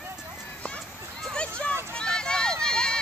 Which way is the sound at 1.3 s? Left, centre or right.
Centre.